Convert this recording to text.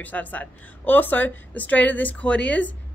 Side to side. Also, the straighter this cord is,